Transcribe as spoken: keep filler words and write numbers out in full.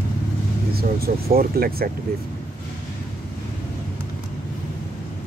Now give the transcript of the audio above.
This also four clutch set before.